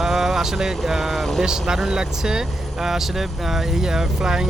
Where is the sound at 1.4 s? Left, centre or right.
Centre.